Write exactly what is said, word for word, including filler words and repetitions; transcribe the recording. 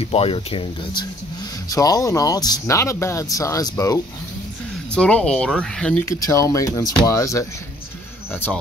Keep all your canned goods. So all in all, it's not a bad size boat. It's a little older, and you could tell maintenance-wise that that's all.